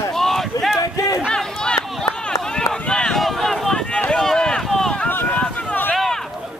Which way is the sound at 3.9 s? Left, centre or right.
Centre.